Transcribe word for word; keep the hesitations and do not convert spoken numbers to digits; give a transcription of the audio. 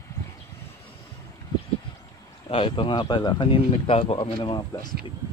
Ah, ito nga pala. Kanina nagtago kami ng mga plastic.